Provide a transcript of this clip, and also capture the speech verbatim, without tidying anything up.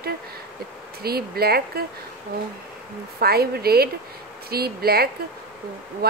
Three black, five red, three black.